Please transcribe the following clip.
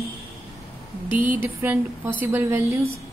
d different possible values.